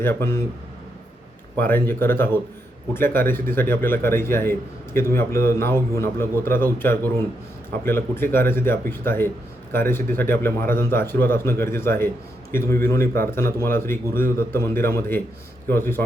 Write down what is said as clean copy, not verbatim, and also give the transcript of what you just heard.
आपण पारायण जे करत आहोत, कुठल्या कार्यसिद्धीसाठी आपल्याला करायची आहे, हे तुम्ही आपलं नाव घेऊन, आपलं गोत्राचा उच्चार करून आपल्याला कुठली कार्यसिद्धी अपेक्षित आहे, कार्यसिद्धीसाठी आपल्या महाराजांचा आशीर्वाद असणं गरजेचं आहे, की तुम्ही विनवणी प्रार्थना तुम्हाला श्री गुरुदेव दत्त मंदिरामध्ये किंवा श्री स्वामी.